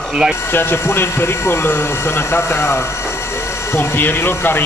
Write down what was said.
Ceea ce pune în pericol sănătatea pompierilor care.